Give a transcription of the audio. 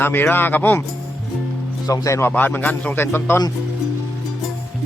เมราครับผม200,000กว่าบาทเหมือนกัน200,000ต้นๆ